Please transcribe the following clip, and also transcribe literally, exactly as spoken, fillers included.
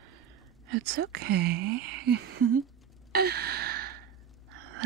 It's okay.